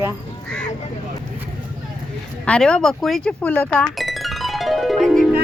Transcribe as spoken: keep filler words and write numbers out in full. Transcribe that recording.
अरे वा, बकुळीची फुलं का?